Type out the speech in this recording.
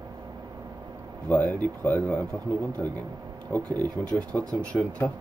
Weil die Preise einfach nur runtergehen. Okay, ich wünsche euch trotzdem einen schönen Tag.